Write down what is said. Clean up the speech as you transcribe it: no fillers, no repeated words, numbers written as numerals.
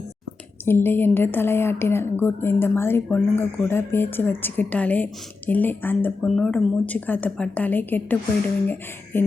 இல்லை என்று தலையாட்டினாள். குட். இந்த மாதிரி பொண்ணுங்க கூட பேச்சு வச்சுக்கிட்டாலே, இல்லை அந்த பொண்ணோட மூச்சுக்காத்து பட்டாலே கெட்டுப் போயிடுவீங்க.